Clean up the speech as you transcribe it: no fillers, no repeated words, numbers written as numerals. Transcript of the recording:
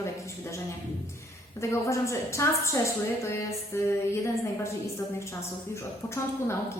W jakichś wydarzeniach. Dlatego uważam, że czas przeszły to jest jeden z najbardziej istotnych czasów już od początku nauki.